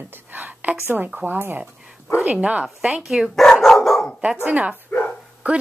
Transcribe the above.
Excellent quiet. Good enough. Thank you. That's enough. Good.